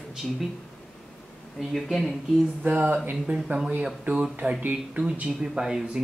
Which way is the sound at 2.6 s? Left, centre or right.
Right.